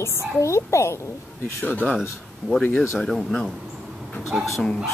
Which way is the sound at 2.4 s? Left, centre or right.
Right.